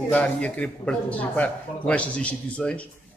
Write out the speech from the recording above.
Divulgar e a querer participar com estas instituições.